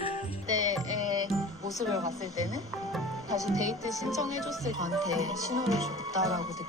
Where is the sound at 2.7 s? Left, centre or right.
Centre.